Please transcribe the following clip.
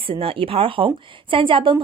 此呢一炮而红。参加奔。